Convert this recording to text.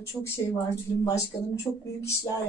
Çok şey var Tülin Başkanım, çok büyük işler.